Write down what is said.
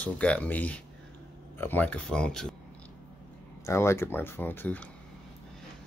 Also got me a microphone too. I like a microphone too.